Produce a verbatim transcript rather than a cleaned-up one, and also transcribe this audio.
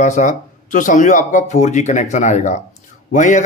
सा, तो समझो आपका four G connection आएगा। वहीं अगर।